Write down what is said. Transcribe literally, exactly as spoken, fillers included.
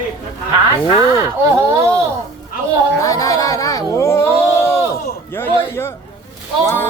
ขาขาโอ้โห โอ้โห ได้ได้ได้ได้โอ้ เยอะเยอะเยอะ โอ้